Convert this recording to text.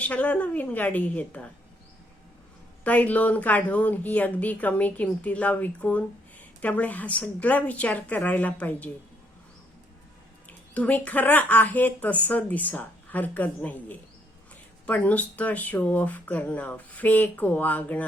कशाला नवीन गाडी घेता? ताई लोन काढून ही अगदी कमी किमतीला विकून. त्यामुळे हा सगळा विचार करायला पाहिजे. तुम्ही खरं आहे तसं दिसा, हरकत नाहीये, पण नुसतं शो ऑफ करणं, फेक वागणं.